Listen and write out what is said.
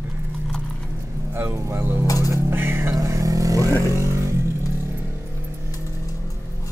Oh my lord. What?